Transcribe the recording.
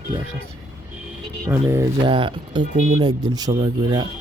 ইতিহাস আছে, মানে যা কমুন একদিন সময় কইরা।